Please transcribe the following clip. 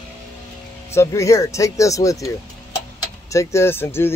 So if you're here, take this with you. Take this and do